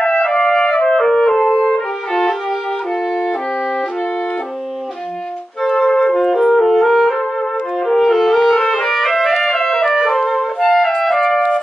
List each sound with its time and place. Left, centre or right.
0.0 s music: centre
0.5 s clarinet: centre
1.4 s music: centre
5.6 s clarinet: centre
6.1 s music: centre
11.0 s music: centre